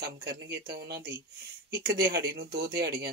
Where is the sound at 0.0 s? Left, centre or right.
Right.